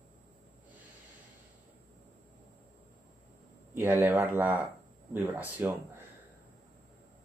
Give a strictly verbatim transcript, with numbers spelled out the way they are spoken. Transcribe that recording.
Y a elevar la vibración.